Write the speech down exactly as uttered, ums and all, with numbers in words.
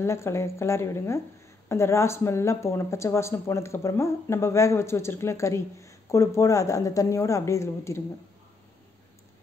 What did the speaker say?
நல்லா கல கிளறி விடுங்க. அந்த ரா ஸ்மெல்லாம் போகணும். பச்சை வாசனை போனதுக்கப்புறமா நம்ம வேக வச்சு வச்சுருக்கல கறி கொழுப்போடு அது அந்த தண்ணியோடு அப்படியே இதில் ஊற்றிடுங்க.